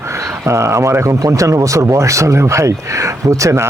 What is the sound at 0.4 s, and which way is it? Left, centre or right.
Speech, right.